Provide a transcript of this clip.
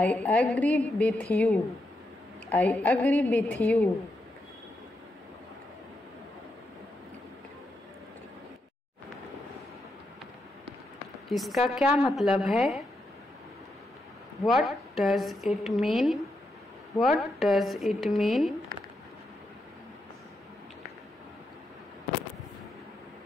I agree with you. I agree with you. इसका क्या मतलब है? What does it mean? What does it mean?